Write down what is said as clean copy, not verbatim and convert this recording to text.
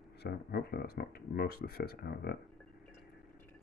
So hopefully that's knocked most of the fizz out of it.